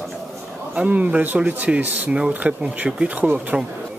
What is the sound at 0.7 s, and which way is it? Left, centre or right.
Speech, right.